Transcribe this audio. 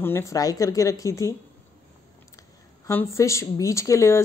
हमने फ्राई करके रखी थी। हम फिश बीच के लेयर्स।